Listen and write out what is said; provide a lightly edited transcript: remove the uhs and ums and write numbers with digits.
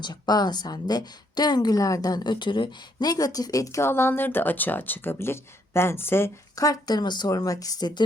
Ancak bazen de döngülerden ötürü negatif etki alanları da açığa çıkabilir. Bense kartlarıma sormak istedim.